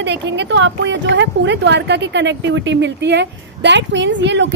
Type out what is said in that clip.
देखेंगे तो आपको ये जो है पूरे द्वारका की कनेक्टिविटी मिलती है। That means ये।